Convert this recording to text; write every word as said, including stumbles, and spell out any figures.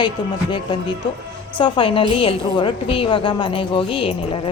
ಆಯಿತು ಮದುವೆಗೆ ಬಂದಿದ್ದು. ಸೊ ಫೈನಲಿ ಎಲ್ಲರೂ ಹೊರಟ್ವಿ. ಇವಾಗ ಮನೆಗೆ ಹೋಗಿ ಏನಿಲ್ಲ.